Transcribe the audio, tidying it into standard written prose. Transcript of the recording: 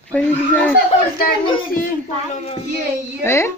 Cortar un círculo, mamá. ¿Eh?